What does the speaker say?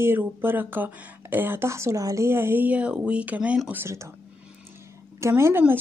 وبركة هتحصل عليها هي وكمان أسرتها. كمان لما.